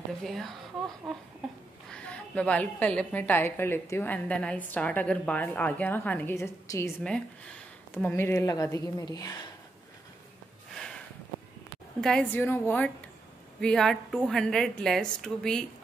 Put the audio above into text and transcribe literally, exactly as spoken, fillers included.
मैं बाल पहले अपने टाई कर लेती हूँ and then I start. अगर बाल आ गया ना खाने की चीज़ में तो मम्मी रेल लगा देगी मेरी। Guys, you know what, we are two hundred less to be.